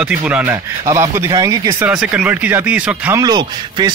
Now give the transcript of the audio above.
ही पुराना है। अब आपको दिखाएंगे किस तरह से कन्वर्ट की जाती है। इस वक्त हम लोग फेस।